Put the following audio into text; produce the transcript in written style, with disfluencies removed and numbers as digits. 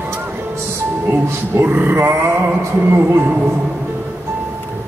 Службу ратную.